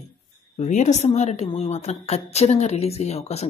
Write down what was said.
Veera Simha Reddy movie మాత్రం ఖచ్చితంగా release అయ్యే అవకాశం.